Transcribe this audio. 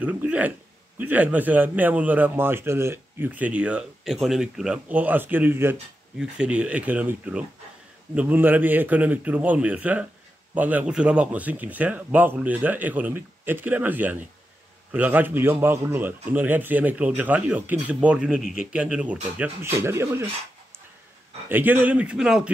Durum güzel. Güzel, mesela memurlara maaşları yükseliyor, ekonomik durum. O asgari ücret yükseliyor, ekonomik durum. Bunlara bir ekonomik durum olmuyorsa vallahi kusura bakmasın kimse, Bağkurlu'ya da ekonomik etkilemez yani. Burada kaç milyon Bağkurlu var. Bunların hepsi emekli olacak hali yok. Kimisi borcunu ödeyecek, kendini kurtaracak, bir şeyler yapacak. Gelelim 3600.